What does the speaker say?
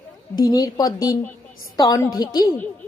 দিনের পর দিন স্তন ঢেকে।